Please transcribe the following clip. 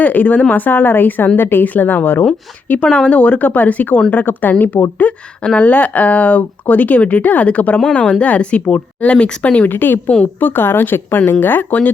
இது வந்து மசாலா ரைஸ் அந்த டேஸ்ட்டில் தான் வரும். இப்போ நான் வந்து 1 கப் அரிசிக்கு 1.5 கப் தண்ணி போட்டு நல்லா கொதிக்க விட்டுட்டு அதுக்கப்புறமா நான் வந்து அரிசி போட்டு நல்லா மிக்ஸ் பண்ணி விட்டுட்டு இப்போ உப்பு காரம் செக் பண்ணுங்கள். கொஞ்சம்.